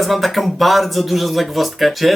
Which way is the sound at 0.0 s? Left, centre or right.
Centre.